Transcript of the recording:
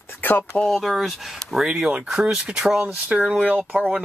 Cup holders, radio and cruise control on the steering wheel, power window.